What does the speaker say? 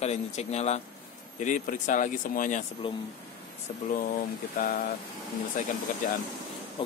Engine check nyala. Jadi periksa lagi semuanya sebelum kita menyelesaikan pekerjaan.